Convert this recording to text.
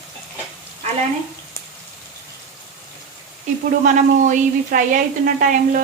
అలానే ఇప్పుడు మనము ఇవి ఫ్రై అవుతున్న టైంలో.